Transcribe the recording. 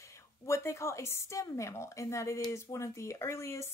What they call a stem mammal, in that it is one of the earliest